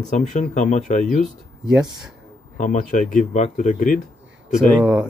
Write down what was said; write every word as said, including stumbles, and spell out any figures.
Consumption, how much I used, Yes. how much I give back to the grid today. So.